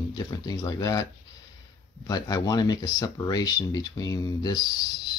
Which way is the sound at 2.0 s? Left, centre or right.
Centre.